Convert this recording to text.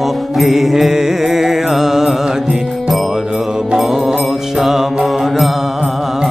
গৃহে আজি পরব।